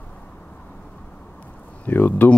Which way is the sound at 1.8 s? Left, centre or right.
Left.